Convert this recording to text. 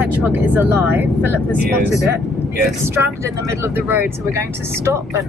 Hedgehog is alive. Philip has spotted it. He's stranded in the middle of the road, so we're going to stop and